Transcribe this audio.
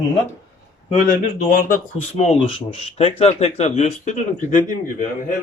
Böyle bir duvarda kusma oluşmuş. Tekrar tekrar gösteriyorum ki dediğim gibi yani her